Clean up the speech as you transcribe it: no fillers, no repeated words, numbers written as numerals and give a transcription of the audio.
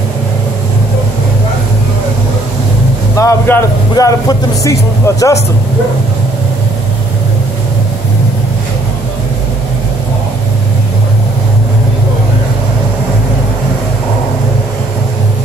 Nah, we gotta put them seats, adjust them.